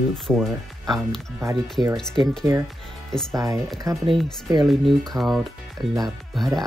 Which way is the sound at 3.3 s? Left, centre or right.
Centre.